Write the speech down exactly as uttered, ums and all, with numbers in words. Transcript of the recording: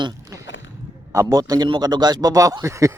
Abot na gyud mo kadugay sa babaw.